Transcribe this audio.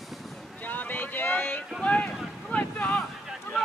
Good job, AJ.